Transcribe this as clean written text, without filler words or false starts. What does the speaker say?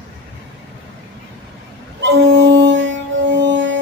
(no speech)